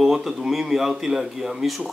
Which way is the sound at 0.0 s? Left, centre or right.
Centre.